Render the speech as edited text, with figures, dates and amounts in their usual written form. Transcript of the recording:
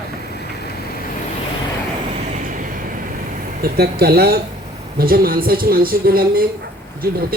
तर त्या कला म्हणजे माणसाची मानसिक गुलामी जी डोक्यात.